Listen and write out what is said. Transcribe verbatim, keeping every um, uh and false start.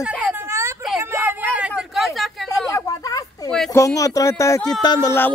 Enojada porque me viene a decir cosas que no. Te le aguadaste. Pues con otros estás quitando la